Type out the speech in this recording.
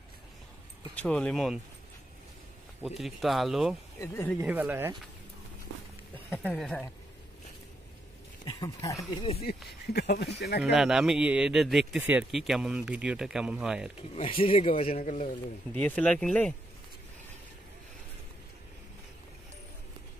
বুঝছো লিমন, অতিরিক্ত আলো। না না, আমি এটা দেখতেছি আর কি, কেমন ভিডিওটা কেমন হয় আর কি। গবেষণা করলে DSLR কিনলে।